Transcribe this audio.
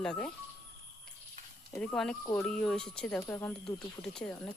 লাগে। এদিকে অনেক কড়িও এসেছে, দেখো এখন তো দুটো ফুটেছে, অনেক।